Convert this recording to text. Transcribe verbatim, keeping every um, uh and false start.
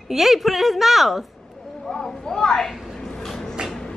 Yeah, he put it in his mouth. Oh boy.